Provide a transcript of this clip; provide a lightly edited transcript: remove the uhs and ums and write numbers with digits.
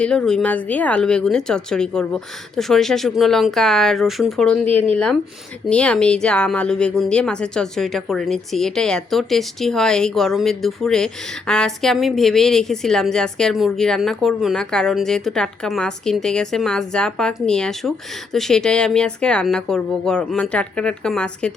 রুই মাছ দিয়ে আলু বেগুনের চচ্চড়ি করব। তো সরিষা, শুকনো লঙ্কা আর রসুন ফোড়ন দিয়ে নিলাম। নিয়ে আমি এই যে আম আলু বেগুন দিয়ে মাছের চচ্চড়িটা করে নিচ্ছি। এটা এত টেস্টি হয় এই গরমের দুপুরে। আর আজকে আমি ভেবেই রেখেছিলাম যে আজকে আর মুরগি রান্না করব না, কারণ যেহেতু টাটকা মাছ কিনতে গেছে, মাছ যা পাক নিয়ে আসুক, তো সেটাই আমি আজকে রান্না করব। মানে টাটকা টাটকা মাছ খেতে।